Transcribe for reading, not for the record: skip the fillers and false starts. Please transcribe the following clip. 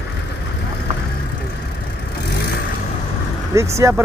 Nexia.